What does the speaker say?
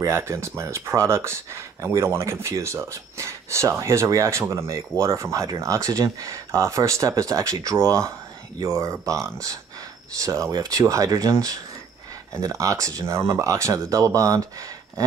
Reactants minus products, and we don't want to confuse those. So here's a reaction we're going to make: water from hydrogen oxygen. First step is to actually draw your bonds. So we have two hydrogens and then oxygen. Now remember, oxygen has a double bond.